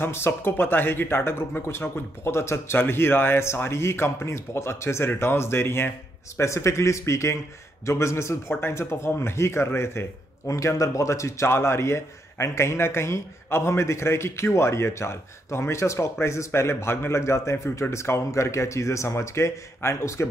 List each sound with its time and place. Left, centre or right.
0.0 s speech: left